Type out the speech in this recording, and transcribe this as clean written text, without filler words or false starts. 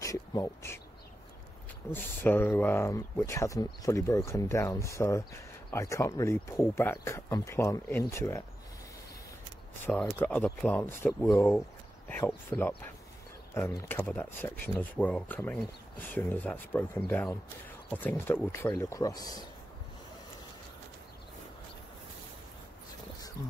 Chip mulch, so which hasn't fully broken down, so I can't really pull back and plant into it. So I've got other plants that will help fill up and cover that section as well, coming as soon as that's broken down, or things that will trail across. So got some